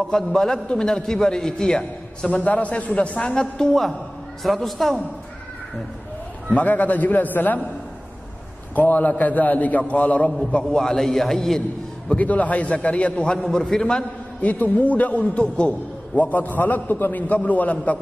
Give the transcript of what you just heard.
Qad balagtu minal kibari itiya. Sementara saya sudah sangat tua, 100 tahun. Maka kata Jibril alaihissalam, qala kadzalika qala rabbuka huwa alayya hayyin. Begitulah hai Zakaria, Tuhanmu berfirman, itu mudah untukku. Wa qad khalaqtuka min qablu wa lam taku.